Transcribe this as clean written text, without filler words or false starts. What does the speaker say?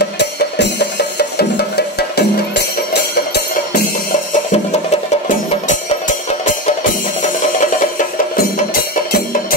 (no speech)